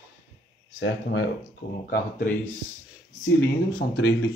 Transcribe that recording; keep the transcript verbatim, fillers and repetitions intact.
Certo? Como é como o carro três cilindros, são três litros.